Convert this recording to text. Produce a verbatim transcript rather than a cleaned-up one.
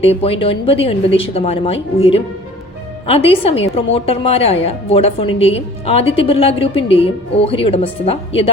Point ഒൻപത് ഒൻപത് ശതമാനമായി ഉയരും. അതേസമയം, പ്രൊമോട്ടർമാരായ വോഡഫോണിന്റെയും ആദിത്യ ബിർള ഗ്രൂപ്പിന്റെയും ഓഹരി ഉടമസ്ഥത യഥാ.